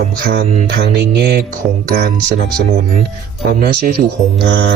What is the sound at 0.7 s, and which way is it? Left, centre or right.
Speech, right.